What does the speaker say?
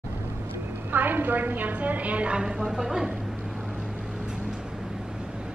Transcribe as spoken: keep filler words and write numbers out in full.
Hi, I'm Jordan Hampton, and I'm with one point one.